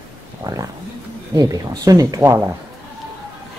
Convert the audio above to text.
Voilà. Et bien, on se nettoie là.